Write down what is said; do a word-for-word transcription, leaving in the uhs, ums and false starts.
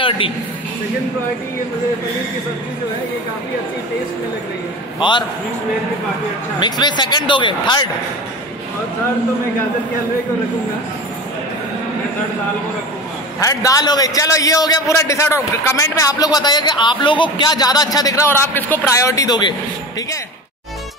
Second priority ये मुझे पनीर की सब्जी जो है ये काफ़ी अच्छी टेस्ट में लग रही है। और मिक्स वेज भी काफ़ी अच्छा है। Mix veg second दोगे, थर्ड? और थर्ड तो मैं गाजर के हलवे को रखूँगा। मैं थर्ड दाल को रखूँगा। थर्ड दाल हो गई। चलो ये हो गया पूरा डिसाइड। और कमेंट में आप लोग बताइए कि आप लोगों को क्या ज़्यादा अच्छा दिख रहा है और आप किसको प्रायोरिटी दोगे, ठीक है।